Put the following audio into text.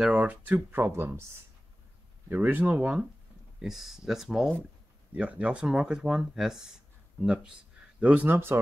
There are two problems. The original one is that small, the aftermarket one has nubs. Those nubs are